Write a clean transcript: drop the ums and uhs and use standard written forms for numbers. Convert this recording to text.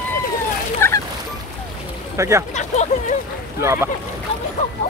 자기야, 일로 와봐.